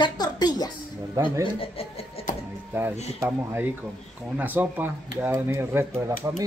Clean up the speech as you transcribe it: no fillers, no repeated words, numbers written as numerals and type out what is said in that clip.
Tortillas. ¿Verdad? Miren. Ahí está, ahí estamos ahí con una sopa. Ya ha venido el resto de la familia.